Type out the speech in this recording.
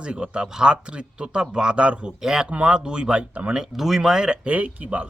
সামাজিকতা, ভ্রাতৃত্বতা, ব্রাদারহুড। এক মা দুই ভাই, তার মানে দুই মায়ের এই কি বাল।